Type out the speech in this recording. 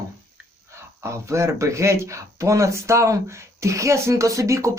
А верби геть понад ставом тихесенько собі.